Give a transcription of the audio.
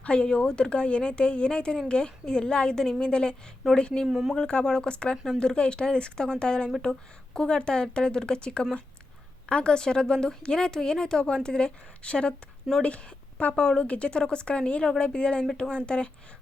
ಅಯ್ಯಯ್ಯೋ ದುರ್ಗಾ, ಏನೈತೆ ಏನಾಯ್ತು ನಿನಗೆ? ಇದೆಲ್ಲ ಆಗಿದ್ದು ನಿಮ್ಮಿಂದಲೇ ನೋಡಿ, ನಿಮ್ಮ ಮೊಮ್ಮಗಳು ಕಾಪಾಡೋಕ್ಕೋಸ್ಕರ ನಮ್ಮ ದುರ್ಗಾ ಎಷ್ಟೆಲ್ಲ ರಿಸ್ಕ್ ತೊಗೊತಾ ಇದ್ದಾಳೆ ಅಂದ್ಬಿಟ್ಟು ಕೂಗಾಡ್ತಾ ಇರ್ತಾಳೆ ದುರ್ಗಾ ಚಿಕ್ಕಮ್ಮ. ಆಗ ಶರತ್ ಬಂದು ಏನಾಯಿತು ಏನಾಯಿತು ಅಪ್ಪ ಅಂತಿದ್ರೆ, ಶರತ್ ನೋಡಿ ಪಾಪ ಅವಳು ಗೆಜ್ಜೆ ತರೋಕ್ಕೋಸ್ಕರ ನೀರೊಳಗಡೆ ಬಿದ್ದಾಳೆ ಅಂದ್ಬಿಟ್ಟು ಅಂತಾರೆ.